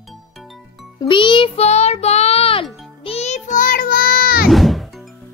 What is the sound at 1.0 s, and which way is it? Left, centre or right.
Music, centre.